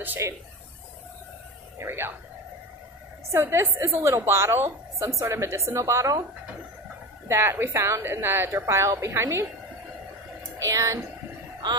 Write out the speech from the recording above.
The shade. Here we go. So this is a little bottle, some sort of medicinal bottle that we found in the dirt pile behind me. And